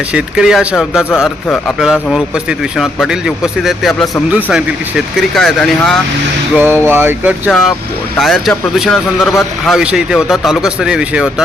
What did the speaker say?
शेतकरी या शब्दाचा अर्थ आपल्याला समोर उपस्थित विश्वनाथ पाटील जे उपस्थित आहेत ते आपल्याला समजून सांगतील की शेतकरी काय आहेत आणि हा इकडच्या टायरच्या प्रदूषणासंदर्भात हा विषय इथे होता, तालुकास्तरीय विषय होता.